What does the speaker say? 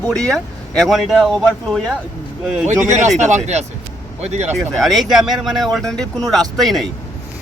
বড়িয়া এখন এটা ওভারফ্লো হইয়া জমিনে যাইতাছে। ওইদিকে রাস্তা। ঠিক আছে, আর এই গ্রামের মানে অল্টারনেটিভ কোনো রাস্তাই নাই।